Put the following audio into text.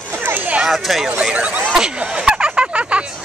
I'll tell you later.